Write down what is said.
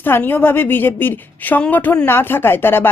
স্থানীয়ভাবে বিজেপির সংগঠন না থাকায় তারা।